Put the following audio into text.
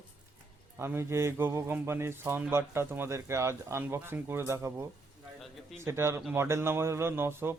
আমি যে গোবো কোম্পানির সাউন্ড বারটা তোমাদেরকে আজ আনবক্সিং করে দেখাবো, সেটার মডেল নাম্বার হলো 900।